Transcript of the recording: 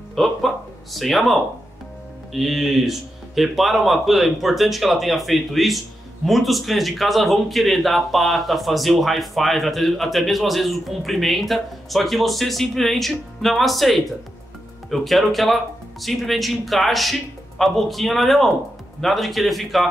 Opa, sem a mão. Isso. Repara uma coisa, é importante que ela tenha feito isso. Muitos cães de casa vão querer dar a pata, fazer o high five, até mesmo às vezes o cumprimenta, só que você simplesmente não aceita. Eu quero que ela simplesmente encaixe a boquinha na minha mão. Nada de querer ficar.